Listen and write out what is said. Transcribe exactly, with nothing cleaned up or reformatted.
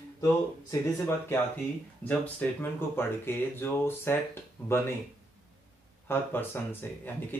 तो सीधी सी बात क्या थी, जब स्टेटमेंट को पढ़ के जो सेट बने हर पर्सन से, यानी कि।